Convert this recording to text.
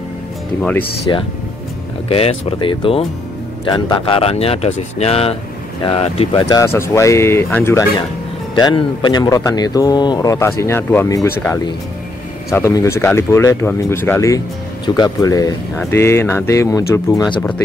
Dimolis ya. Oke, seperti itu. Dan takarannya, dosisnya ya, dibaca sesuai anjurannya. Dan penyemprotan itu rotasinya 2 minggu sekali. 1 minggu sekali boleh, 2 minggu sekali juga boleh. Jadi nanti muncul bunga seperti